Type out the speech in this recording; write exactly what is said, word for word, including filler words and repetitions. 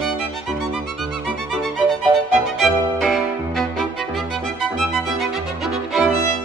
(no speech)